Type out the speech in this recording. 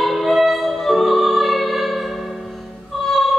Не знает.